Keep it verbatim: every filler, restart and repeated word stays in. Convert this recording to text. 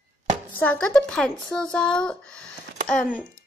So I've got the pencils out. Um,